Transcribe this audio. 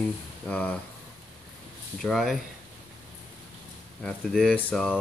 Dry. After this, I'll